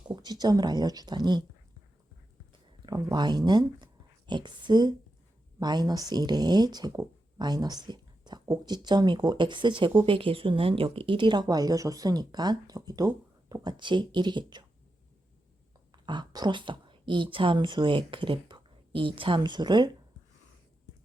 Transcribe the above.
꼭지점을 알려주다니. 그럼 y는 x 마이너스 1의 제곱 마이너스 1. 자, 꼭지점이고 x제곱의 계수는 여기 1이라고 알려줬으니까 여기도 똑같이 1이겠죠. 아, 풀었어. 2차 함수의 그래프. 2차 함수를.